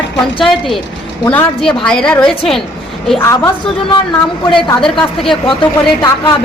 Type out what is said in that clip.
পঞ্চায়েতের ওনার যে ভাইরা রয়েছেন, এই আবাস যোজনার নাম করে তাদের কাছ থেকে কত করে টাকা।